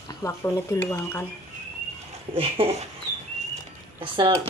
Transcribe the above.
Waktunya diluangkan. Kesel.